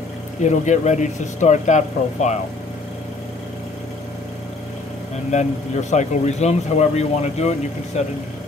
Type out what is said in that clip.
It'll get ready to start that profile. And then your cycle resumes however you want to do it, and you can set it.